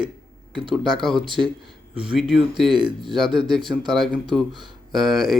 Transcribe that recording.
কিন্তু ডাকা হচ্ছে। ভিডিওতে যাদের দেখছেন তারা কিন্তু।